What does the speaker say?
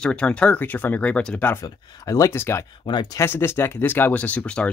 To return target creature from your graveyard to the battlefield. I like this guy. When I've tested this deck, this guy was a superstar.